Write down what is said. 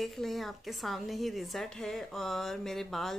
देख लें, आपके सामने ही रिज़ल्ट है। और मेरे बाल।